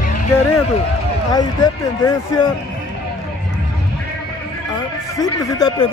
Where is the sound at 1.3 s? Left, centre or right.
Centre.